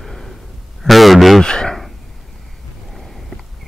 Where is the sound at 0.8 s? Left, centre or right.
Centre.